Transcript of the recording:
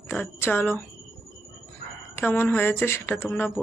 তা চলো, কেমন হয়েছে সেটা তোমরা।